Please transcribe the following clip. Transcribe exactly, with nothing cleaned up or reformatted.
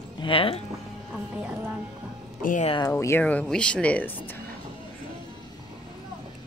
Huh? Um, my alarm clock. Yeah, your wish list.